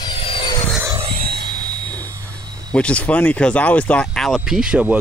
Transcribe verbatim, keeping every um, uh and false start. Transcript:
Which is funny because I always thought alopecia was.